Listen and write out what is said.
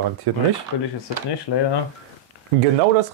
Garantiert nicht. Billig ist das nicht, leider. Genau das.